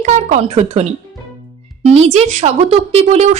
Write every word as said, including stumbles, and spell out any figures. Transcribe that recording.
কার কণ্ঠধ্বনি? নিজের স্বগতোক্তি বলেও।